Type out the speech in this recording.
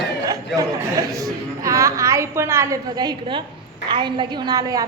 आई पण आले बघा इकडं, आईंना घेऊन आलोय.